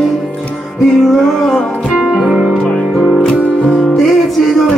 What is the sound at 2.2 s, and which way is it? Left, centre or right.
Music, centre.